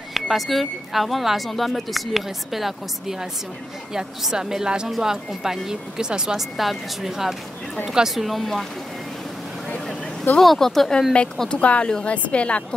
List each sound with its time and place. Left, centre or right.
0.1 s speech: centre
6.5 s speech: centre
10.4 s speech: centre
11.6 s a woman's voice: left